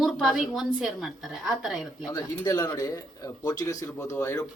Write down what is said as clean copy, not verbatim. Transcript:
3 ಪಾವಿಗೆ 1 ಸೇರ್ ಮಾಡ್ತಾರೆ, ಆ ತರ ಇರುತ್ತೆ. ಅಂದ್ರೆ ಹಿಂದೆಲ್ಲ ನೋಡಿ, ಪೋರ್ಚುಗೀಸ್ ಇರ್ಬೋದು, ಐರೋಪ್ಯ.